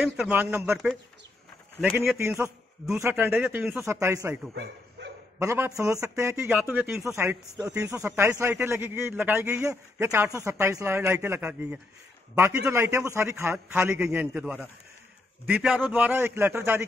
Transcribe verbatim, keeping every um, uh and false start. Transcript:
क्रमांक नंबर पे, लेकिन ये तीन सौ दूसरा टेंडर ये तीन सौ सत्ताईस लाइटों का है। मतलब आप समझ सकते हैं कि या तो ये तीन सौ तीन सौ सत्ताईस लाइटें लगी गई लगाई गई है या चार सौ सत्ताईस लाइटें लगाई गई है। बाकी जो लाइटें हैं वो सारी खा, खाली गई हैं इनके द्वारा। डीपीआरओ द्वारा एक लेटर जारी।